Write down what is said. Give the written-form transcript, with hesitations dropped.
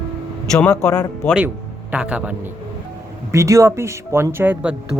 জমা করার পরেও টাকা পাননি। বিডিও অফিস, পঞ্চায়েত বা।